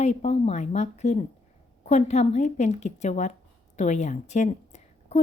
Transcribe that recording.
เป้าหมายมากขึ้น ควรทำให้เป็นกิจวัตร ตัวอย่างเช่น คุ